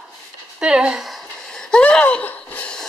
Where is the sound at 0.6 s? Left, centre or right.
Centre.